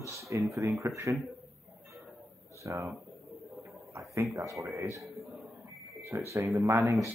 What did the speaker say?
In for the encryption. So I think that's what it is. So it's saying the Manning.